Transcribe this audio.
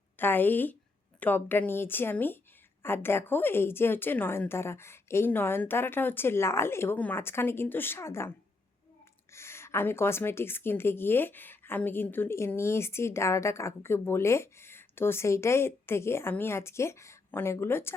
তাই টবটা নিয়েছি আমি। আর দেখো এই যে হচ্ছে নয়নতারা, এই নয়নতারাটা হচ্ছে লাল এবং মাঝখানে কিন্তু সাদা। আমি কসমেটিক্স কিনতে গিয়ে আমি কিন্তু নিয়ে এসেছি ডালাটা কাকুকে বলে, তো সেইটাই থেকে আমি আজকে অনেকগুলো।